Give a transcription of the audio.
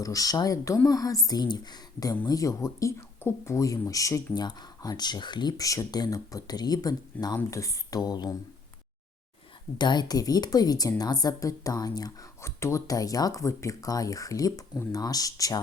Вирушає до магазинів, де ми його і купуємо щодня, адже хліб щоденно потрібен нам до столу. Дайте відповіді на запитання, хто та як випікає хліб у наш час.